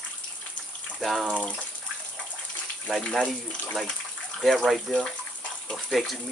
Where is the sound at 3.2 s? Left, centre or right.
Centre.